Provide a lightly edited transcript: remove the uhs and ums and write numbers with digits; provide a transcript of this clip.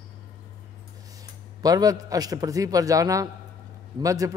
पर्वत अष्टपथी पर जाना, मध्य।